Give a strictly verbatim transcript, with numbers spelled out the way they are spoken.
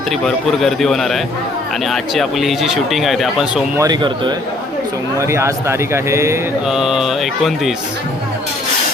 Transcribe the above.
तरी भरपूर गर्दी होणार आहे. आणि आजची आपली ही जी शूटिंग आहे ते आपण सोमवारी करतोय. सोमवारी आज तारीख आहे एकोणतीस.